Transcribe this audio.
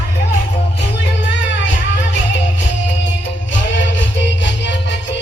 ગોકુળમાં આવે છે.